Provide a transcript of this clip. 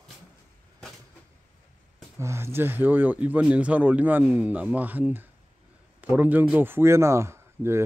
이제 이번 영상을 올리면 아마 한 보름 정도 후에나 이제.